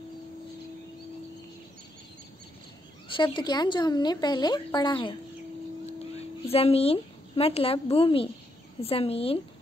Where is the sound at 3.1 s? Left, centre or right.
Left.